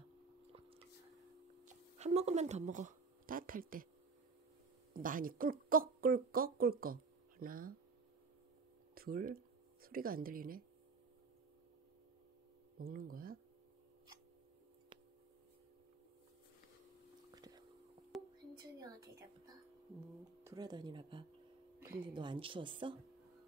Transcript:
한 모금만 더 먹어. 따뜻할 때. 많이 꿀꺽 꿀꺽 꿀꺽. 하나, 둘, 소리가 안 들리네. 먹는 거야? 그래. 은중이 어디 갔다? 돌아다니나 봐. 근데 너 안 추웠어?